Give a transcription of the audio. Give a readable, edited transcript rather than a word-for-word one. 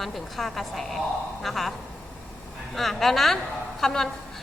ถึงค่ากระแส นะคะ ดังนั้นคำนวณ